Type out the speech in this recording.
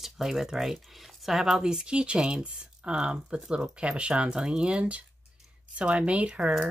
To play with, right? So I have all these keychains with little cabochons on the end. So I made her.